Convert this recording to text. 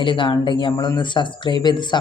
കാണുണ്ടെങ്കിൽ നമ്മളൊന്ന് സബ്സ്ക്രൈബ് ചെയ്ത്.